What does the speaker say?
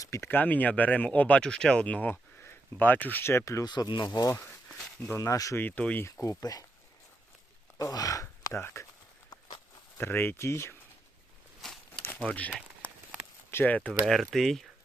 З-під каміння беремо. О, бачу ще одного. Бачу ще плюс одного до нашої тої купи. О, так. Третій. Отже, четвертий.